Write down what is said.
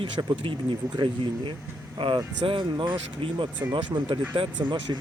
Більше потрібні в Україні. Це наш клімат, це наш менталітет, це наші.